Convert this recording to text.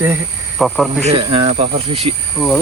Puffer fish. Puffer fish.